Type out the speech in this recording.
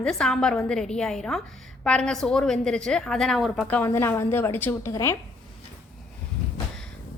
வந்து சாம்பார் வந்து ரெடி ஆயிரும். பாருங்கள், சோறு வெந்துருச்சு. அதை நான் ஒரு பக்கம் வந்து நான் வந்து வடித்து விட்டுக்கிறேன்.